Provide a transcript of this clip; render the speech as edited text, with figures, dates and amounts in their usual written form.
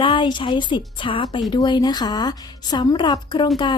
ได้ใช้สิทธิ์ช้าไปด้วยนะคะสำหรับโครงการ